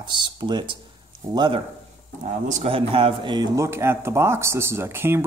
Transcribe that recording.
Split leather. Let's go ahead and have a look at the box. This is a